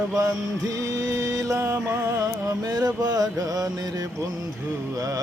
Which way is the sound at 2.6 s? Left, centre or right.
Right.